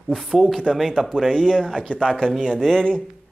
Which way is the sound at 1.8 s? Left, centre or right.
Left.